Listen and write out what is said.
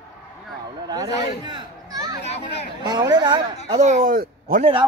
Bảo lên đá. À rồi, huấn lên đá.